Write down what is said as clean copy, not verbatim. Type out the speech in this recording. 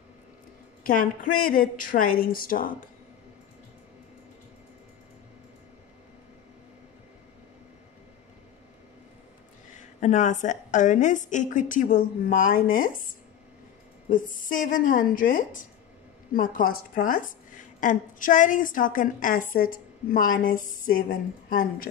Account credit trading stock. And I say owner's equity will minus with 700, my cost price, and trading stock and asset minus 700.